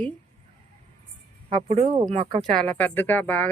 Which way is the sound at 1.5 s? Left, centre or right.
Right.